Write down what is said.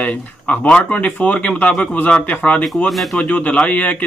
अखबार 24 के मुताबिक वज़ारत अफरादी कुव्वत ने तवज्जो दिलाई है कि।